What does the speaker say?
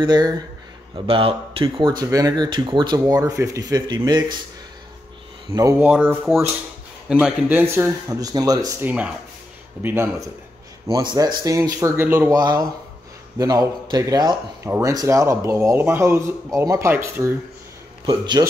There, about 2 quarts of vinegar, 2 quarts of water, 50-50 mix. No water, of course, in my condenser. I'm just gonna let it steam out and be done with it. Once that steams for a good little while, then I'll take it out, I'll rinse it out, I'll blow all of my hose, all of my pipes through, put just